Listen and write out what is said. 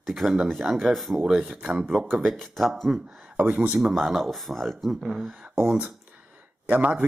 Die können dann nicht angreifen oder ich kann Blocker wegtappen, aber ich muss immer Mana offen halten. Und er mag